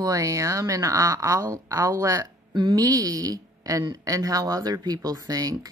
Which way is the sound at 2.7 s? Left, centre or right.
Right.